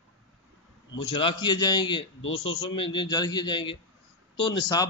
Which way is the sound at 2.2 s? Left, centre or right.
Left.